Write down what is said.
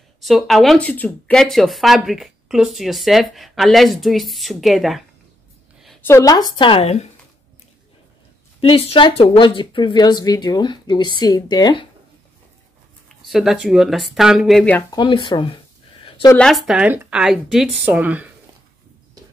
So I want you to get your fabric close to yourself and let's do it together. So last time, please try to watch the previous video. You will see it there so that you understand where we are coming from. So last time I did some